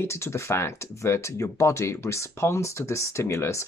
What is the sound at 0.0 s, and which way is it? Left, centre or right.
Speech, left.